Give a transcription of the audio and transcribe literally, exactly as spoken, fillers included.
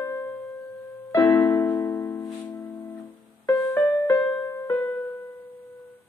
(no speech)